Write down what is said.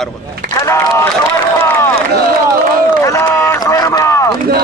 होते हैं। कैलाश वर्मा।